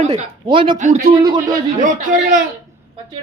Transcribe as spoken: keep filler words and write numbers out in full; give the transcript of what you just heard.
ഓനെ പുടിച്ചു ഉള്ളിൽ കൊണ്ടുപോയി.